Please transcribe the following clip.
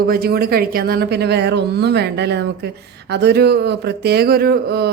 ബജിയും കൂടി കഴിക്കാന്ന് പറഞ്ഞാൽ പിന്നെ വേറെ ഒന്നും വേണ്ടല്ലേ നമുക്ക്. അതൊരു പ്രത്യേക ഒരു